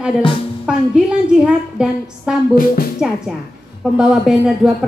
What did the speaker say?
Adalah Panggilan Jihad dan Stambul Caca. Pembawa banner 2.